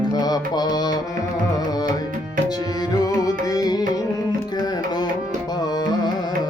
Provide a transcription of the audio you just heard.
পাই, চিরদিন কেন পাই?